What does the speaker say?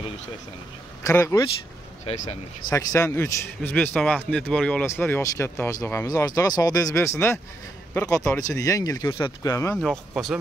43 83. 83. 83. O'zbekiston vaqtini e'tiborga olasizlar, yoshi katta Hoji tog'amiz. Hoji tog'a, savdoyingiz bersin, a. Bir qator ichini yengil ko'rsatib qo'yaman, yoqib qolsa.